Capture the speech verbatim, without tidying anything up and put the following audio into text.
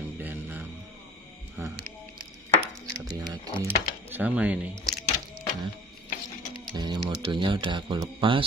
Sembilan enam. Nah, satunya lagi sama ini. Nah, nah ini modulnya udah aku lepas.